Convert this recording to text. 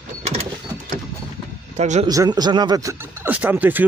Także, że nawet z tamtej firmy.